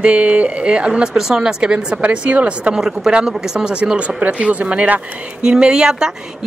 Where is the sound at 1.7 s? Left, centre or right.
Right.